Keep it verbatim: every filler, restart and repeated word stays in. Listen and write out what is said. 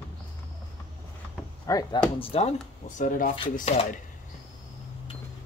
All right, that one's done. We'll set it off to the side.